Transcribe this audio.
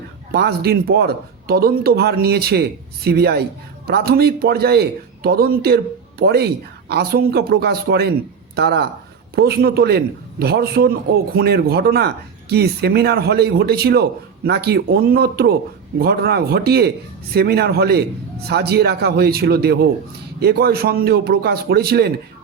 5 দিন পর তদন্তভার নিয়েছে সিবিআই। প্রাথমিক পর্যায়ে তদন্তের পরেই আশঙ্কা প্রকাশ করেন তারা। প্রশ্ন তোলেন, ধর্ষণ ও খুনের ঘটনা কি সেমিনার হলেই ঘটেছিল, নাকি অন্যত্র ঘটনা ঘটিয়ে সেমিনার হলে সাজিয়ে রাখা হয়েছিল দেহ? একই সন্দেহ প্রকাশ করেছিলেন।